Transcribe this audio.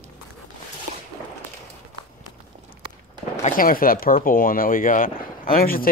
I can't wait for that purple one that we got. I think we should take.